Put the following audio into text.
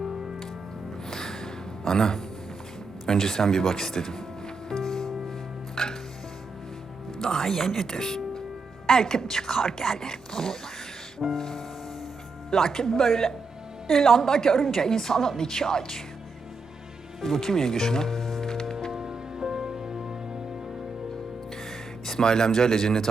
Ana, önce sen bir bak istedim. Daha yenidir. Elkim çıkar gelir bulunur. Lakin böyle ilanda görünce insanın içi acıyor. Bir bakayım yenge şuna. İsmail amcayla Cennet.